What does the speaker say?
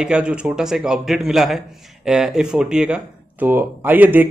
का जो छोटा सा एक अपडेट मिला है FOTA का, तो आइए।